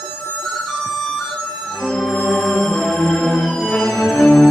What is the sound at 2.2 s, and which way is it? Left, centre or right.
Music, centre.